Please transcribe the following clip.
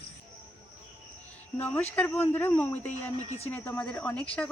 নমস্কার বন্ধুরা, মৌমিতা ইয়াম্মি কিচেনে তোমাদের অনেক স্বাগত।